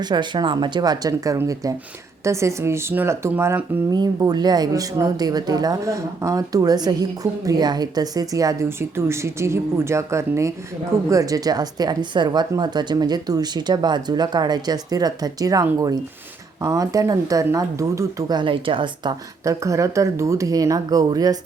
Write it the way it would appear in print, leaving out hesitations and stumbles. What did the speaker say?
सहस्रनामाचे वाचन करून घेतले आहे. तसेच विष्णूला तुम्हाला मी बोलले आहे, विष्णू देवतेला तुळसही खूप प्रिय आहे. तसेच या दिवशी तुळशीचीही पूजा करणे खूप गरजेचे असते आणि सर्वात महत्त्वाचे म्हणजे तुळशीच्या बाजूला काढायची असते रथाची रांगोळी. त्यानंतर ना दूध उतू घालायचे असता. तर खरं तर दूध हे ना गौरी असते.